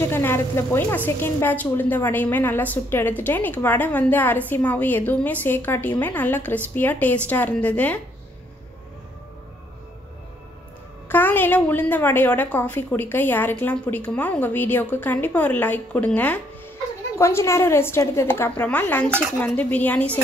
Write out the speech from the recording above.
இருக்க நேரத்தில் போய் நான் செகண்ட் பேட்ச் உளுந்த வடையுமே நல்லா சுட்டு எடுத்துட்டேன். இன்றைக்கி வடை வந்து அரிசி மாவு எதுவுமே சேர்க்காட்டியுமே நல்லா கிறிஸ்பியாக டேஸ்ட்டாக இருந்தது. காலையில் உளுந்த வடையோட காஃபி குடிக்க யாருக்கெல்லாம் பிடிக்குமோ உங்கள் வீடியோவுக்கு கண்டிப்பாக ஒரு லைக் கொடுங்க. கொஞ்ச நேரம் ரெஸ்ட் எடுத்ததுக்கப்புறமா லஞ்சுக்கு வந்து பிரியாணி.